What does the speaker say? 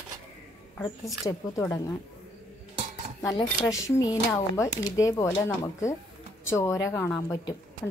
അടുത്ത സ്റ്റെപ്പ് തുടങ്ങാൻ. നല്ല ഫ്രഷ് മീനാവുമ്പോൾ ഇതേപോലെ നമുക്ക് ചോര കാണാൻ പറ്റും.